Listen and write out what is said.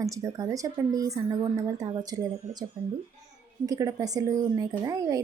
మంచిదో కాదో చెప్పండి. సన్నగా ఉన్న వాళ్ళు తాగొచ్చో లేదో కూడా చెప్పండి. ఇంక ఇక్కడ పెసలు ఉన్నాయి కదా, ఇవి.